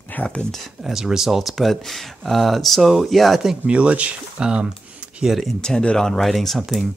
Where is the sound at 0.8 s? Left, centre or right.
Centre.